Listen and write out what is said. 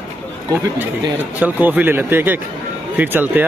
Coffee P लेते हैं यार। चल कॉफ़ी ले लेते हैं एक एक, फिर चलते हैं।